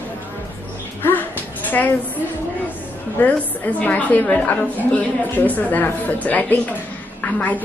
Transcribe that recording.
Guys, this is my favorite out of the dresses that I've fitted. I think I might